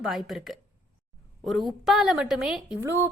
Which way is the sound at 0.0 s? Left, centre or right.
Centre.